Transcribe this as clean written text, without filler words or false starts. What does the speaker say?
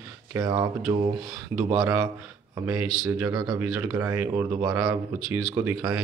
कि आप जो दोबारा हमें इस जगह का विज़िट कराएं और दोबारा वो चीज़ को दिखाएं।